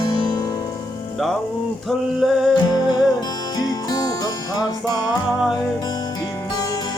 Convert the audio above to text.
ดังทะเล ที่คู่กับหาดทรายที่มี